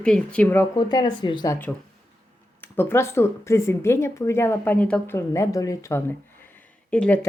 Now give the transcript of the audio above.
W tym roku, teraz już zaczął. Po prostu przyzębienia, powiedziała pani doktor, niedoleczony. I dlatego.